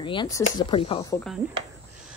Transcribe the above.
This is a pretty powerful gun.